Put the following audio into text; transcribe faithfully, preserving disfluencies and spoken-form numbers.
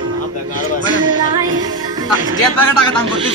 জিয়াদ ভাইকে টাকা দান করতে।